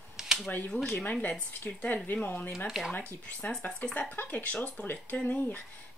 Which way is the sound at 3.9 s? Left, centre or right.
Left.